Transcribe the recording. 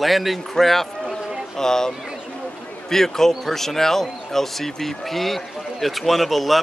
Landing Craft Vehicle Personnel, LCVP. It's one of 11.